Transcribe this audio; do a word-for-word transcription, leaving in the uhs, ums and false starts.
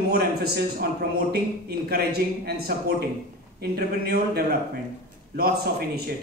More emphasis on promoting, encouraging and supporting entrepreneurial development. Lots of initiatives.